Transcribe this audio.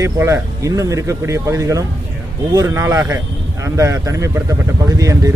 போல இன்னும் இருக்கக்கூடிய பகுதிகளும் ஒவ்வொரு நாளாக அந்த தனிமைப்படுத்தப்பட்ட பகுதி என்று.